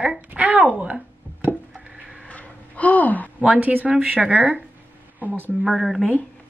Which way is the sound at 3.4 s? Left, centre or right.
Right.